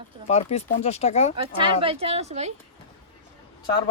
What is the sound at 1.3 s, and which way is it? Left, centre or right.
Speech, centre.